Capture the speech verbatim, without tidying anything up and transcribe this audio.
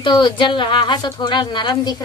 तो जल रहा है तो थोड़ा नरम दिख।